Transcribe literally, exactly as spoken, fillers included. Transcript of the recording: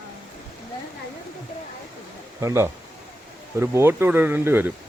കണ്ടോ, ഒരു ബോട്ട് ഇവിടെ ഇടേണ്ടി വരും.